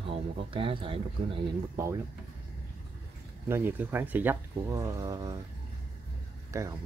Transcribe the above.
Hồ mà có cá xài đục cái này nhìn bực bội lắm. Nó như cái khoáng xì dách của cá rồng.